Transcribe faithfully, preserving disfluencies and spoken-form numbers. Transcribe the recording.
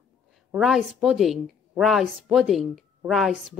Rice pudding, rice pudding, rice.